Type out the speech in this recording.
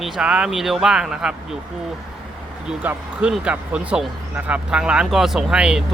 มีช้ามีเร็วบ้างนะครับ อยู่กับขึ้นกับขนส่งนะครับ ทางร้านก็ส่งให้